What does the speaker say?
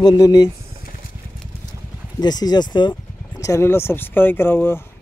बंधूंनी जास्तीत जास्त चॅनलला सबस्क्राईब करावं.